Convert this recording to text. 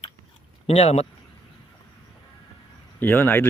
Yun nga lamot. Yun, idol.